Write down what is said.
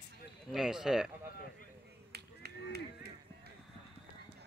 Nice hit.